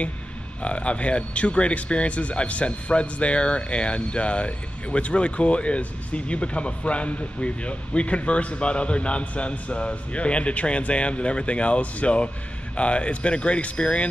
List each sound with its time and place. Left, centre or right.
0.6 s speech: left